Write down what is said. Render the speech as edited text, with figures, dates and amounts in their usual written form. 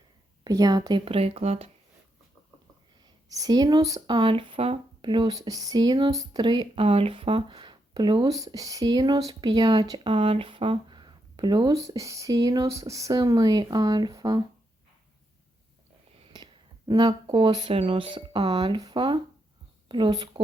П'ятий приклад. Синус альфа плюс синус 3 альфа плюс синус 5 альфа плюс синус 7 альфа на косинус альфа плюс.